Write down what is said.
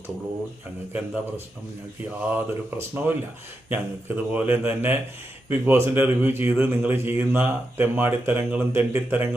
ഞങ്ങൾക്ക് എന്താ പ്രശ്നം? ഞങ്ങൾക്ക് യാതൊരു പ്രശ്നവുമില്ല. ഞങ്ങൾക്കിതുപോലെ തന്നെ ബിഗ് ബോസിന്റെ റിവ്യൂ ചെയ്ത് നിങ്ങൾ ചെയ്യുന്ന തെമ്മാടിത്തരങ്ങളും തെണ്ടിത്തരങ്ങളും.